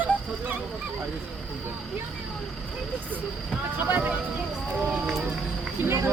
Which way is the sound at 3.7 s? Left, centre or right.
Right.